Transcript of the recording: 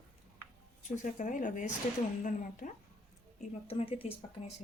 చూసారు కదా, ఇలా వేస్ట్ అయితే ఉందన్నమాట. ఈ మొత్తం అయితే తీసి పక్కనేసి.